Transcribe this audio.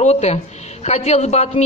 Роты. Хотелось бы отметить,